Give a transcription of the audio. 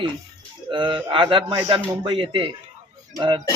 आझाद मैदान मुंबई येथे.